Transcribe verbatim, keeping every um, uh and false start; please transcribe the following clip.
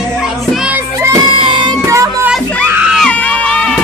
She's sick! No more.